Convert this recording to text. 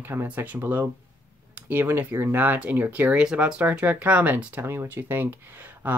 Comment section below. Even if you're not and you're curious about Star Trek, comment. Tell me what you think.